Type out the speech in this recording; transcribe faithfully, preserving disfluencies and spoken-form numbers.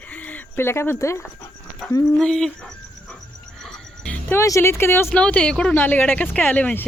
पिला काय म्हणतोय? नाही, ते म्हणशील इतके दिवस नव्हते, कुठून आले गाड्या, कसं काय आले म्हणशील.